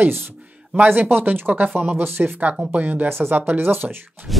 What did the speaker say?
Isso. Mas é importante, de qualquer forma, você ficar acompanhando essas atualizações.